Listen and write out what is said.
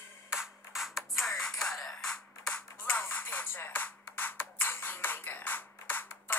Turd cutter, loaf pitcher, dookie maker.